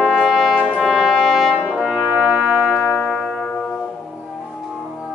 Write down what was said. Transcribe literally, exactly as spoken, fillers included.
(no speech)